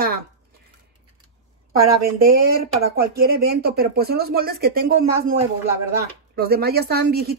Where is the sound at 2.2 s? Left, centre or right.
Right.